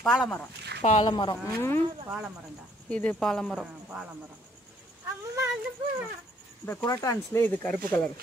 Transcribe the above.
பாலமரம். பாலமரம். பாலமரம்டா. இது பாலமரம். பாலமரம். இந்த குரோட்டான்ஸ்ல இது கருப்பு கலர்.